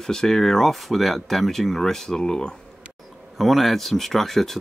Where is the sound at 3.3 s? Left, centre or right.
Centre.